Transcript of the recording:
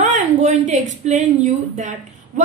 Now I am going to explain you that